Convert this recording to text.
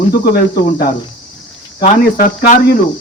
ముందుకు వెళ్తూ ఉంటారు. కానీ సత్కార్యులు.